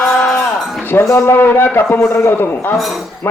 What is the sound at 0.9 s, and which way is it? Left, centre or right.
A man's voice, left.